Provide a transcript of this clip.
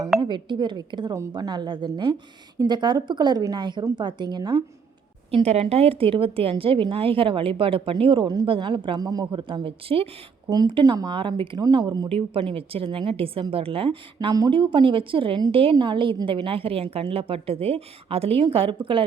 வெட்டி வேர் வைக்கிறது ரொம்ப நல்லதுன்னு. இந்த கருப்பு கலர் விநாயகரும் பார்த்திங்கன்னா இந்த 2025 விநாயகரை வழிபாடு பண்ணி ஒரு 9 நாள் பிரம்ம முகூர்த்தம் வச்சு கும்பிட்டு நம்ம ஆரம்பிக்கணும்னு நான் ஒரு முடிவு பண்ணி வச்சுருந்தேங்க டிசம்பரில். நான் முடிவு பண்ணி வச்சு 2 நாளில் இந்த விநாயகர் என் கண்ணில் பட்டுது. அதுலேயும் கருப்பு கலர்.